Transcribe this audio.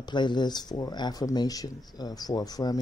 Playlist for affirmations, for affirming.